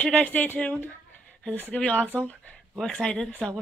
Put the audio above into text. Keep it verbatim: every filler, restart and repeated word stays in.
You guys stay tuned, because this is gonna be awesome. We're excited, so.